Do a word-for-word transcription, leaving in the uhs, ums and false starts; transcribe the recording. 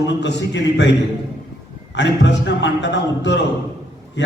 कशी केली पाहिजे आणि प्रश्न मांडताना उत्तरं. ही.